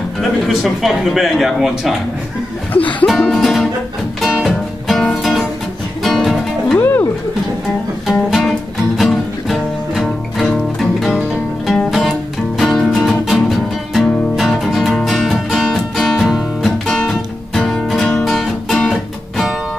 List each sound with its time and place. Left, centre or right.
0.2 s speech: centre
2.7 s music: centre
3.3 s speech: centre
4.2 s music: centre
6.8 s music: left
8.1 s music: centre